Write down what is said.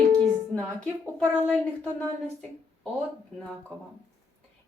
Кількість знаків у паралельних тональностях однакова.